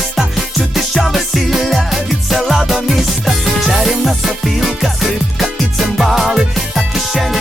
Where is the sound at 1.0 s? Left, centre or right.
Centre.